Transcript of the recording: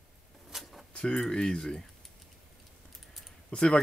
Too easy. Let's see if I